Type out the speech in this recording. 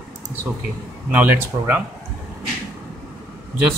It's okay. Now let's program. Just